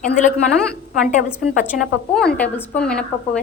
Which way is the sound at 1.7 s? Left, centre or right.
Centre.